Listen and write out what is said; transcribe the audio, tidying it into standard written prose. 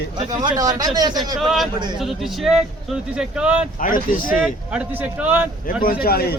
36, 36, 51, 37 1, 37 51, 3800. 38 51. 39.